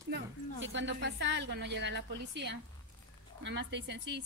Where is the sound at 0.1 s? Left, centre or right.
Right.